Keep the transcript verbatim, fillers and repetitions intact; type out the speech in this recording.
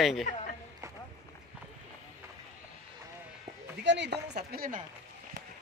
दिखा नहीं, दोनों साथ में लेना।